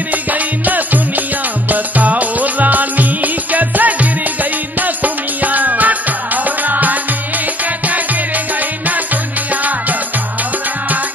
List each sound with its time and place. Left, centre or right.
0.1 s music: right
8.8 s music: right